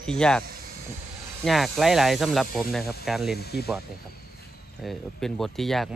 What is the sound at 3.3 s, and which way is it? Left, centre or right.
Speech, left.